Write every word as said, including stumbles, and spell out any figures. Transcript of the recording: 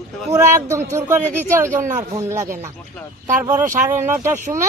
পুরো একদম চুর করে দিচ্ছে, ওই জন্য আর ফোন লাগে না। তারপরে সাড়ে নটার সময়।